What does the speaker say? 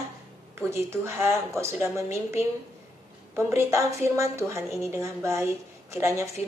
Puji Tuhan, Engkau sudah memimpin pemberitaan firman Tuhan ini dengan baik. Kiranya firman